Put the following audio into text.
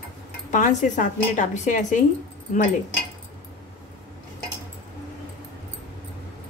5 से 7 मिनट आप इसे ऐसे ही मलें।